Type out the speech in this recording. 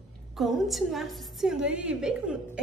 Continuar assistindo aí, vem com...